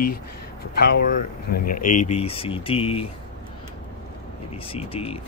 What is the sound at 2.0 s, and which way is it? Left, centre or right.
Speech, left.